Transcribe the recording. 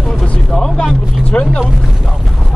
Ud på sidste omgang, forbi tønden og ud på sidste omgang.